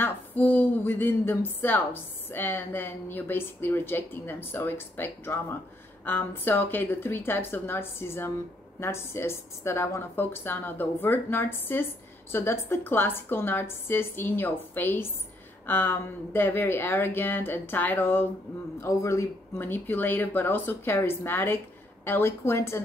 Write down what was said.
Not full within themselves, and then you're basically rejecting them, so expect drama. So, okay, the three types of narcissists that I want to focus on are the overt narcissist. So that's the classical narcissist, in your face. They're very arrogant, entitled, overly manipulative, but also charismatic, eloquent, and